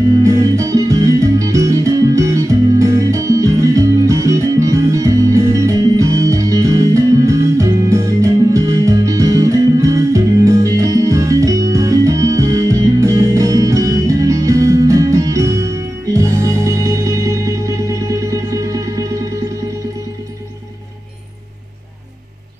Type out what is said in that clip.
(no speech)